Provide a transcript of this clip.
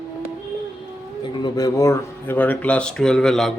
এগুলো বেবর এবারে ক্লাস 12-এ লাগবে।